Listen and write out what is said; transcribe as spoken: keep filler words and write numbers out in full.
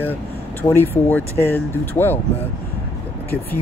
twenty-four, ten through twelve, man. Confusion.